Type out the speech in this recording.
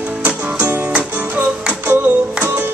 Oh, oh, oh.